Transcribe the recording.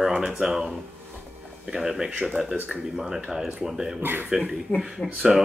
On its own. We gotta make sure that this can be monetized one day when you're 50. So.